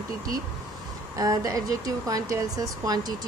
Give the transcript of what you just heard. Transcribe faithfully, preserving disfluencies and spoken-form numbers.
Quantity. Uh, the adjective kind tells us quantity.